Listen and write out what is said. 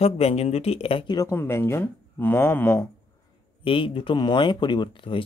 ব্যঞ্জন দুটি একই রকম ব্যঞ্জন ম ম, এই দুটো ময়ে পরিবর্তিত হয়েছে।